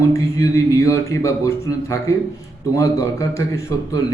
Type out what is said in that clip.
এমন কিছু যদি নিউ ইয়র্কে বা বোস্টনে থাকে, তোমার দরকার থাকে সত্য।